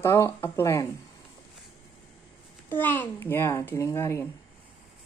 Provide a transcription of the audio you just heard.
Atau a plant. Plant. Ya, dilingkarin.